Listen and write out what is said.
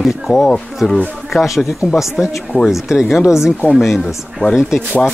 Helicóptero, caixa aqui com bastante coisa. Entregando as encomendas, R$ 44.